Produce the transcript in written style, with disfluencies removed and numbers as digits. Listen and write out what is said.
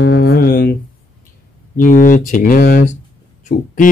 Như chỉnh trụ kim.